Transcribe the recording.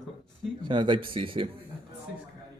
Sì. C'è una Type-C, sì. Pazzesca.